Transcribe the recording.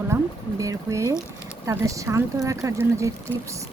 হলাম। বের হয়ে তাদের শান্ত রাখার জন্য যে টিপস।